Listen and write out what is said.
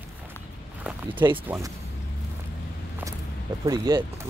You taste one. They're pretty good.